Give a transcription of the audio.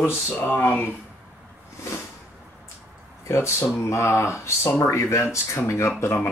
Got some summer events coming up that I'm going